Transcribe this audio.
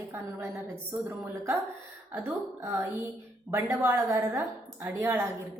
ಕಾನೂನುಗಳನ್ನು ರಚಿಸೋದ್ರ ಮೂಲಕ ಅದು ಈ ಬಂಡವಾಳಗಾರರ ಅಡಿಯಾಳಾಗಿರ್ತದೆ.